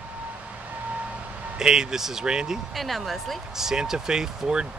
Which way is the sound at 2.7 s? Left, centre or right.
Centre.